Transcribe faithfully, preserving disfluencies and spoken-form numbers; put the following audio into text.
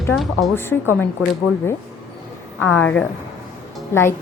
অবশ্যই কমেন্ট করে বলবে, আর লাইক।